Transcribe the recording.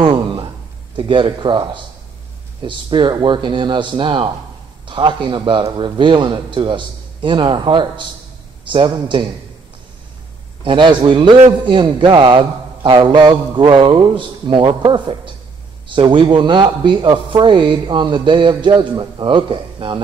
To get across. His Spirit working in us now, talking about it, revealing it to us in our hearts. 17. And as we live in God, our love grows more perfect. So we will not be afraid on the day of judgment. Okay, now.